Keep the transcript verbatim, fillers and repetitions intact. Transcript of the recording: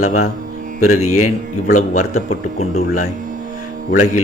அல்லவா? பிறகு ஏன் இவ்வளவு வருத்தப்பட்டு கொண்டுள்ளாய்? உலகில்.